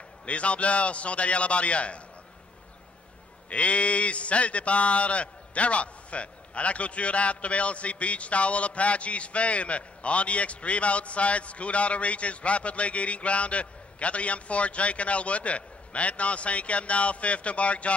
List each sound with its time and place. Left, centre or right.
0.2 s speech: left
3.4 s speech: left